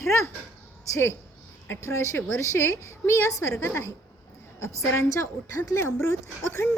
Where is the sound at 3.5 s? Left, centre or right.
Left.